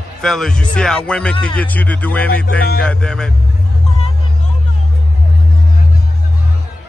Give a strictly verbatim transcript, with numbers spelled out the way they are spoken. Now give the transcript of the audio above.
Fellas, you see how women can get you to do anything, goddammit.